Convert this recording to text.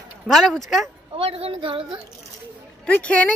ভালো ফুচকা। ধরো তো। তুই খেয়ে নে।